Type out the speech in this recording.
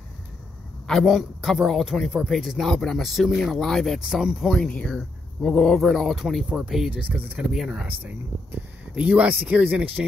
I won't cover all 24 pages now, but I'm assuming in a live at some point here, we'll go over it all 24 pages because it's going to be interesting. The U.S. Securities and Exchange